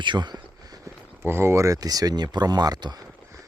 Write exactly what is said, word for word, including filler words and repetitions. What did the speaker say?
Хочу поговорити сьогодні про Марту.